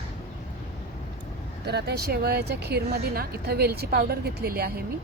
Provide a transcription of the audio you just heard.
तर आता या शेवयाच्या खीरमध्ये ना इथं वेलची पावडर घेतलेली आहे मी.